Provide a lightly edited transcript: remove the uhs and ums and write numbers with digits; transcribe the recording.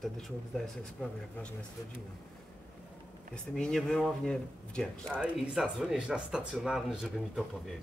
Wtedy człowiek zdaje sobie sprawę, jak ważna jest rodzina. Jestem jej niewymownie wdzięczny. A i zadzwonię na stacjonarny, żeby mi to powiedział.